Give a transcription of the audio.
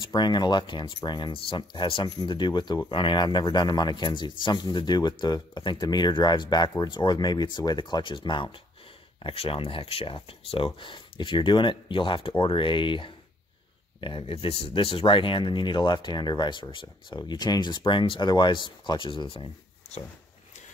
Spring and a left-hand spring, and it has something to do with the, I mean, I've never done them on a Kinze. It's something to do with the, I think the meter drives backwards, or maybe it's the way the clutches mount actually on the hex shaft. So if you're doing it, you'll have to order a, if this is right hand, then you need a left hand, or vice versa. So you change the springs, otherwise clutches are the same. So.